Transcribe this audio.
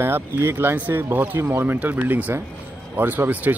आप ये एक लाइन से बहुत ही मॉन्यूमेंटल बिल्डिंग्स हैं और इस पर आप स्टेचू।